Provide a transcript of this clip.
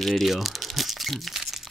Video.